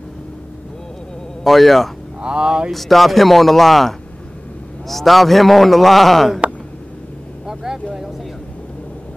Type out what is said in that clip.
Oh, yeah. Stop him on the line. Stop him on the line. I'll grab you.